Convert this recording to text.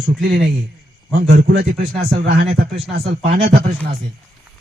सुटलेली नाहीये. मग घरकुलाचे प्रश्न असेल, राहण्याचा प्रश्न असेल, पाण्याचा प्रश्न असेल.